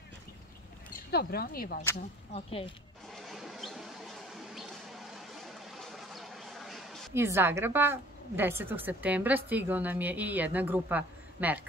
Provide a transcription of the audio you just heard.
Dobro, nije važno. Okej. Iz Zagreba 10. septembra stigao nam je i jedna grupa Merka.